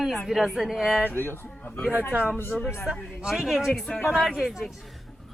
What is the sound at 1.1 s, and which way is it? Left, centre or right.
Speech, left.